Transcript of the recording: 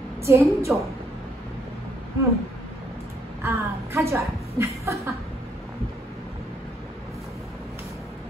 简种，カジュアル。